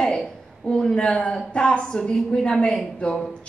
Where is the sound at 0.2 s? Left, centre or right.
Centre.